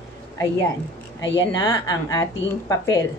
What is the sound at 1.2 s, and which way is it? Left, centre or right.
Speech, left.